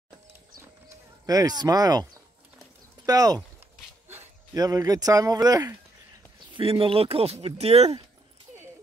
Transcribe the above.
Hey, smile. Belle, you having a good time over there? Feeding the local deer?